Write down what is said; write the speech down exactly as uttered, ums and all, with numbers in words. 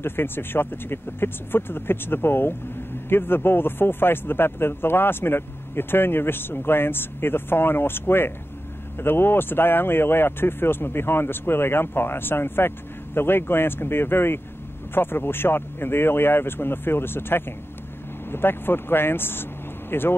Defensive shot that you get the pitch, foot to the pitch of the ball, give the ball the full face of the bat, but at the last minute you turn your wrists and glance either fine or square. The laws today only allow two fieldsmen behind the square leg umpire, so in fact the leg glance can be a very profitable shot in the early overs when the field is attacking. The back foot glance is also